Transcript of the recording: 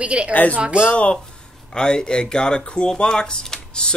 As well, I got a cool box.